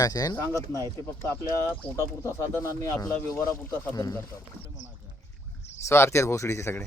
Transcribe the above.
असे आहे ना? सांगत नाही. ते फक्त आपल्या पोटापुरता साधन आणि आपल्या व्यवहारापुरता साधन करतात. स्वार्थी आहेत भोसडीचे सगळे.